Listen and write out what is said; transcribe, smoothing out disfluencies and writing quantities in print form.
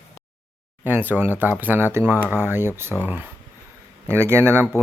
Yan, so natapos na natin mga kaayop. So nilagyan na lang po.